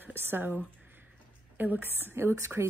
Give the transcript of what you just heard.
So it looks crazy.